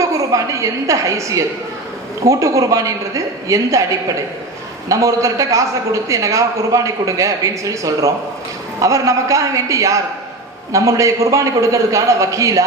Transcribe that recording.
குர்பானி எந்த ஹைசியத், கூட்டு குர்பானின்றது எந்த அடிப்படை? நம்ம ஒருத்தர்கிட்ட காசை கொடுத்து எனக்காக குர்பானி கொடுங்க அப்படின்னு சொல்லி சொல்கிறோம். அவர் நமக்காக வேண்டி யார்? நம்மளுடைய குர்பானி கொடுக்கறதுக்கான வக்கீலா?